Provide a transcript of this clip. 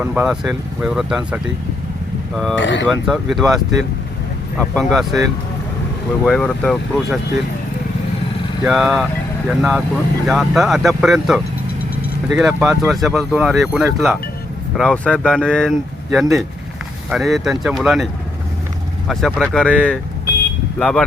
बाळ असेल, वयोवृद्धांसाठी, विधवा असतील, अपंग असेल, वयोवृद्ध पुरुष असतील, यांना म्हणजे आता अद्यापपर्यंत म्हणजे गेल्या 5 वर्षापासून 2019ला रावसाहेब दानवे यांनी आणि त्यांच्या मुलांनी अशा प्रकारे लाभार्थी.